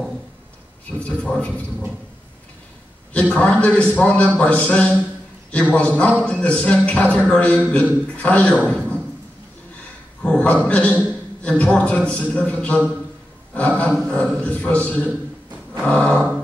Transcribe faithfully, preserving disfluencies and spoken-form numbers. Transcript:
fifty-five, fifty-one. He kindly responded by saying he was not in the same category with Khayyam, who had many important, significant uh, and uh, literacy uh,